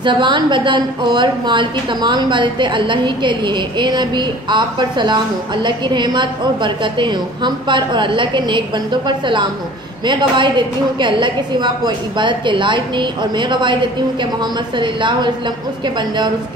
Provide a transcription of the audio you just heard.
ज़बान, बदन और माल की तमाम इबादतें अल्लाह ही के लिए हैं। ए नबी, आप पर सलाम हो, अल्लाह की रहमत और बरकतें हों हम पर और अल्लाह के नेक बंदों पर सलाम हो। मैं गवाही देती हूँ कि अल्लाह के सिवा कोई इबादत के लायक नहीं और मैं गवाही देती हूँ कि मोहम्मद सल्लल्लाहु अलैहि वसल्लम उसके बंदे और उसके।